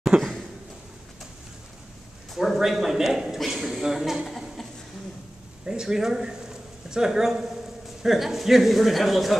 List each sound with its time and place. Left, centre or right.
0.1 s speech: centre
2.3 s a woman's voice: centre
4.3 s a sound: centre
5.7 s a man's voice: centre